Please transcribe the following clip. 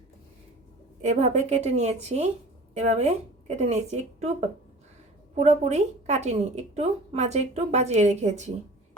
এভাবে কেটে নিয়েছি, এভাবে কেটে নিয়েছি, একটু পুরোপুরি কাটিনি, একটু মাঝে একটু বাজিয়ে রেখেছি।